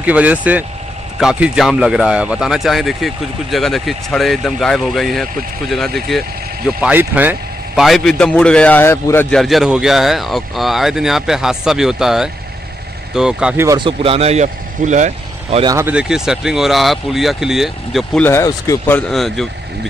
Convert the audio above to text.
की वजह से काफ़ी जाम लग रहा है। बताना चाहें देखिए कुछ कुछ जगह देखिए छड़ें एकदम गायब हो गई हैं, कुछ कुछ जगह देखिए जो पाइप हैं, पाइप एकदम मुड़ गया है, पूरा जर्जर हो गया है और आए दिन यहाँ पे हादसा भी होता है। तो काफ़ी वर्षों पुराना यह पुल है। और यहाँ पे देखिए शटरिंग हो रहा है पुलिया के लिए, जो पुल है उसके ऊपर जो।